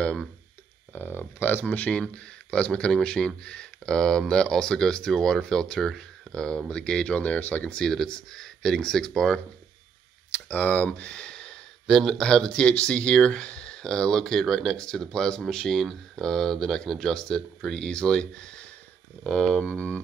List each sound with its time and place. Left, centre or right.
0.9 s speech: left
2.0 s speech: left
7.8 s speech: centre
10.3 s speech: left
10.9 s speech: left
19.7 s speech: left